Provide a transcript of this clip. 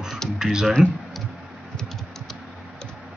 Design.